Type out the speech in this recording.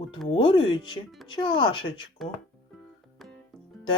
Утворюючи чашечку.